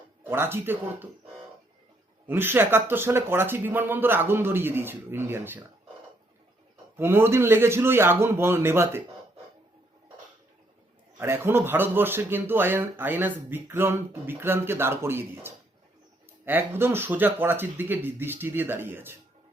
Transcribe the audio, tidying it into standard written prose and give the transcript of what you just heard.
করাচিতে করতো। 1971 সালে করাচি বিমানবন্দরে আগুন ধরিয়ে দিয়েছিল ইন্ডিয়ান সেনা। 15 দিন লেগেছিল ওই আগুন নেভাতে। আর এখনো ভারতবর্ষের কিন্তু আইএনএস বিক্রান্তকে দাঁড় করিয়ে দিয়েছে, একদম সোজা করাচির দিকে দৃষ্টি দিয়ে দাঁড়িয়ে আছে।